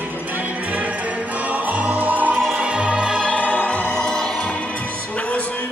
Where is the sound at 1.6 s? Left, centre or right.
Right.